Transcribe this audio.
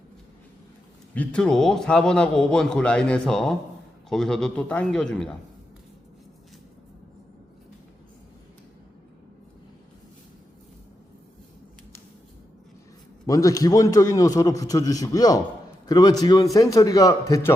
밑으로 4번하고 5번 그 라인에서 거기서도 또 당겨줍니다. 먼저 기본적인 요소로 붙여주시고요. 그러면 지금 센처리가 됐죠.